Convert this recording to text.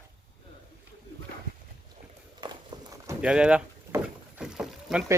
เดี๋ยวเดี๋ยวเดี๋ยว มันเป็น